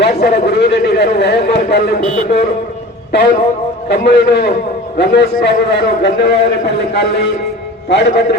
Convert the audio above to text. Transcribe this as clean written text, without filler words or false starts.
వాసర గురువిరెడ్డి గారు, YMR colony, Proddatur town. కమ్మైడు Ramesh Babu గారు, Gannavaripalli colony, Tadipatri.